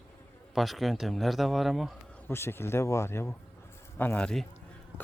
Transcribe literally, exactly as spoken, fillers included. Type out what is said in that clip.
Başka yöntemler de var ama bu şekilde var ya bu ana arıyı.